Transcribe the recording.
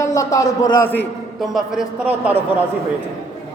আল্লাহ তার উপর রাজি, তোমরা ফেরেশতারাও তার উপর রাজি হয়েছে।